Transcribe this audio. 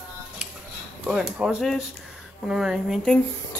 Go ahead and pause this. One of my main things.